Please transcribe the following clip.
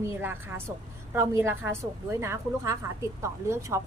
มีราคาส่ง เรามีราคาส่งด้วยนะ คุณลูกค้าขาติดต่อเลือกช็อป